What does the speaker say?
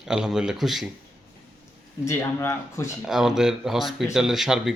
আলহামদুলিল্লাহ খুশি। জি, আমরা খুশি। আমাদের হসপিটালের সার্বিক।